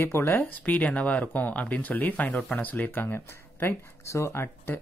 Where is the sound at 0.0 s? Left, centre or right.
Left.